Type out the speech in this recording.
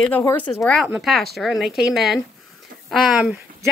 The horses were out in the pasture and they came in.